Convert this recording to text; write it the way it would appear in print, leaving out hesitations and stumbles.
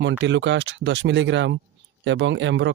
Montelukast 10 milligram এবং।